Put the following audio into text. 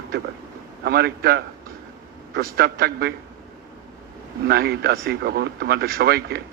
করতে পারি। আমার একটা প্রস্তাব থাকবে নাহিদ, আসিফ, তোমাদের সবাইকে।